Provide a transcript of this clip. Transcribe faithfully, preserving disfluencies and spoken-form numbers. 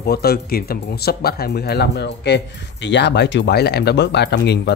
Vô tư, kèm thêm một con sub bass hai mươi hai mươi lăm nữa, ok. Thì giá bảy triệu bảy là em đã bớt ba trăm nghìn và.